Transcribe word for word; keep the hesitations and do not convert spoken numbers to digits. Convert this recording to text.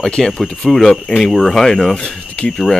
I can't put the food up anywhere high enough to keep the